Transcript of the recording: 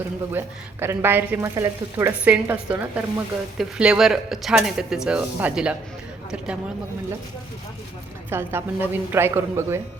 करून बघूया, कारण बाहेरचे मसाल्यात थोडा सेंट असतो ना, तर मग ते फ्लेवर छान येतं त्याचं भाजीला. तर त्यामुळे मग म्हणलं चालतं, आपण नवीन ट्राय करून बघूया.